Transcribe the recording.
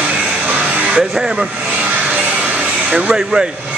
There's Hammer and Ray Ray.